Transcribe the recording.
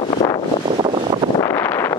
(no speech)